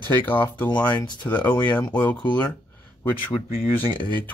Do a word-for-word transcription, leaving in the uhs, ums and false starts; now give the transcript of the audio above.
Take off the lines to the O E M oil cooler, which would be using a